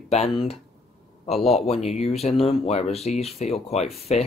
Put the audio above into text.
Bend a lot when you're using them, whereas these feel quite thick.